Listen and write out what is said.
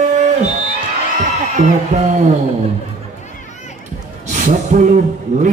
Double 10-5.